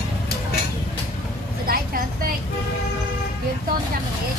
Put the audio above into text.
សណ្ដែកច្រើនពេកយើងតន់ចាំល្ងាច។